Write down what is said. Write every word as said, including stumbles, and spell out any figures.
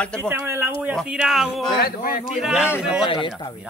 Quítame la bulla, tirado. Tirado.